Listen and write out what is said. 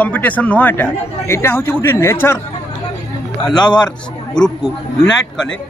Competition ନୁହଁ ଏଇଟା। ଏଇଟା ହେଉଛି ଗୋଟେ ନେଚର ଲଭର୍ସ ଗ୍ରୁପକୁ ୟୁନାଇଟ୍ କଲେ।